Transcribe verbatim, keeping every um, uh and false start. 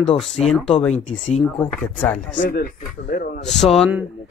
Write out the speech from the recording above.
Ciento veinticinco quetzales. Son.